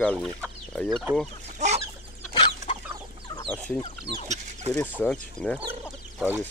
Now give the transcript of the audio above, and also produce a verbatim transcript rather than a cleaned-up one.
Galinha. Aí eu tô achei interessante, né? Fazer.